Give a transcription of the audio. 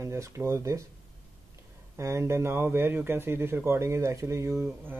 And just close this. And now where you can see this recording is actually you